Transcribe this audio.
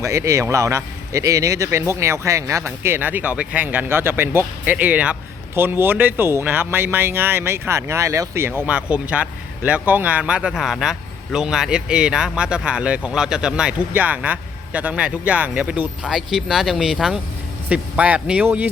กับ SA ของเรานะ SA นี่ก็จะเป็นพวกแนวแข่งนะ สังเกตนะที่เขาไปแข่งกันก็จะเป็นพวก SA นะครับ ทนโวลต์ได้สูงนะครับ ไม่ไหม้ง่ายไม่ขาดง่ายแล้วเสียงออกมาคมชัด แล้วก็งานมาตรฐานนะ โรงงาน SA นะ มาตรฐานเลยของเราจะจำหน่ายทุกอย่างนะ จะจำหน่ายทุกอย่างเดี๋ยวไปดูท้ายคลิปนะยังมีทั้ง 18 นิ้ว